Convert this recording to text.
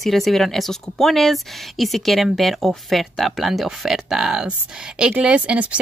Si recibieron esos cupones y si quieren ver oferta, plan de ofertas. Eggle's en especial.